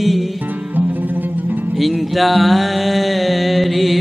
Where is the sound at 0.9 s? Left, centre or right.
Right.